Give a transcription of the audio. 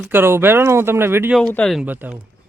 કરો, ઉભા રહો ને, હું તમને વિડીયો ઉતારીને બતાવું.